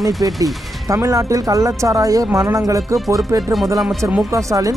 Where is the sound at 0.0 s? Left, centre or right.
Right.